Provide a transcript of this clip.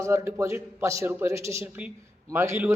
हजार डिपॉझिट, 500 रुपये registration fee. मागील.